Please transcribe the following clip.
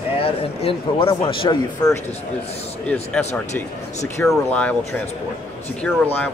Add an input. What I want to show you first is SRT, Secure Reliable Transport. Secure Reliable.